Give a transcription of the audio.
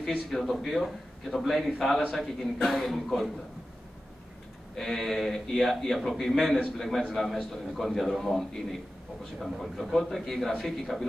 Φύση και το τοπίο και το μπλε είναι η θάλασσα και γενικά η ελληνικότητα. Οι απλοποιημένες μπλεγμένες γραμμές των ειδικών διαδρομών είναι, όπως είπαμε, η πολυπλοκότητα και η γραφή και η καμπυλότητα.